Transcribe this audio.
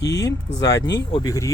І задній обігрів.